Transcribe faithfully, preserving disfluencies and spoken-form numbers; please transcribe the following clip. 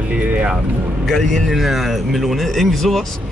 Galiläa Melone, irgendwie sowas.